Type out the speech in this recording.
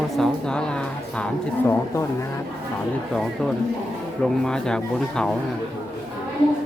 เสาศาลา32ต้นนะครับ32ต้น ลงมาจากบนเขานะ